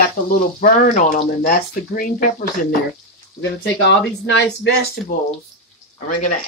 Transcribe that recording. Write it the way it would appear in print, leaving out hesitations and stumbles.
Got the little burn on them, and that's the green peppers in there. We're going to take all these nice vegetables, and we're going to